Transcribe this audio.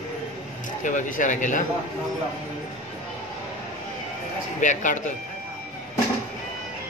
ते बघ, इशारा केला, बॅग काढतोय.